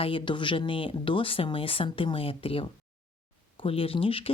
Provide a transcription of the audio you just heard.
Довжини до 7 см. Колір ніжки.